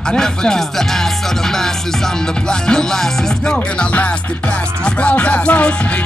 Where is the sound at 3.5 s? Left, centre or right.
Centre.